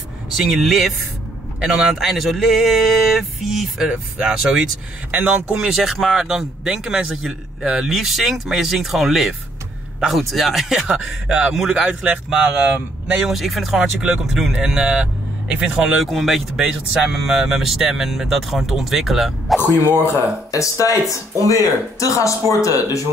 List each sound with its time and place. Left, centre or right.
0.4 s a man's voice: centre
5.1 s speech: right
5.6 s a man's voice: centre
12.4 s speech: right
13.2 s speech: centre
16.0 s a man's voice: centre
19.6 s a man's voice: left
20.5 s speech: left